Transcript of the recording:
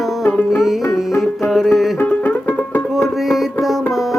আমি তারে করিতাম।